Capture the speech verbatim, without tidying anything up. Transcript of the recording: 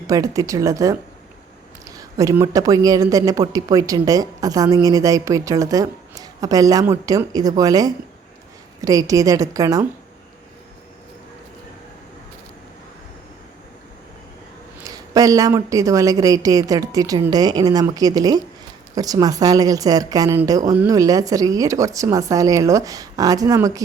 ഇപ്പോൾ എടുത്തിട്ടുള്ളത്. ഒരു മുട്ട പുഴുങ്ങിയാലും തന്നെ പൊട്ടിപ്പോയിട്ടുണ്ട്, അതാണ് ഇങ്ങനെ ഇതായി പോയിട്ടുള്ളത്. അപ്പോൾ എല്ലാ മുട്ടയും ഇതുപോലെ ഗ്രേറ്റ് ചെയ്തെടുക്കണം. അപ്പോൾ എല്ലാ മുട്ടയും ഇതുപോലെ ഗ്രേറ്റ് ചെയ്തെടുത്തിട്ടുണ്ട്. ഇനി നമുക്കിതിൽ കുറച്ച് മസാലകൾ ചേർക്കാനുണ്ട്. ഒന്നുമില്ല, ചെറിയൊരു കുറച്ച് മസാലയുള്ളൂ. ആദ്യം നമുക്ക്